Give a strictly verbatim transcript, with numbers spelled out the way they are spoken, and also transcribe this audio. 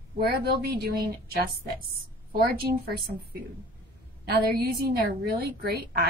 where they'll be doing just this, foraging for some food. Now they're using their really great eyes.